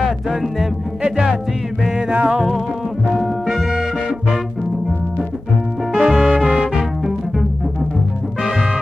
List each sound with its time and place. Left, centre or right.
0.3 s music: centre
1.0 s music: centre
5.9 s music: centre
8.4 s music: centre